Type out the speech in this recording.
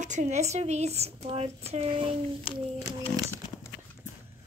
To Mr. Beast sponsoring me on this.